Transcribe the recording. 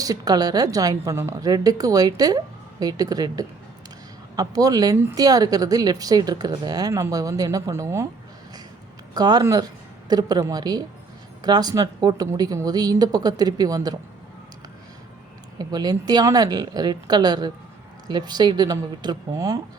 கலரை ஜாயின் பண்ணணும். ரெட்டுக்கு white, ஒயிட்டுக்கு red. அப்போது லென்த்தியாக இருக்கிறது லெஃப்ட் சைடு இருக்கிறத நம்ம வந்து என்ன பண்ணுவோம், கார்னர் திருப்புற மாதிரி கிராஸ் நட் போட்டு முடிக்கும்போது இந்த பக்கம் திருப்பி வந்துடும். இப்போ லென்த்தியான red colour left side நம்ம விட்டுருப்போம்.